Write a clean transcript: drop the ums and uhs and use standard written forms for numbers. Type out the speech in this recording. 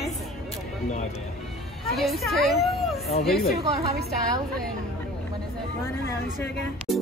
No idea. Used to. Oh, really? Used to going Harry Styles in, when is it? Watermelon sugar.